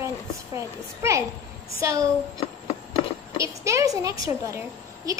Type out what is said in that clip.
Spread, spread, spread. So if there's an extra butter, you